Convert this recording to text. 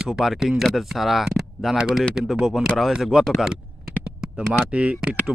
Super king জাতের চারা দানাগুলি কিন্তু বপন করা হয়েছে গতকাল। তো মাটি একটু।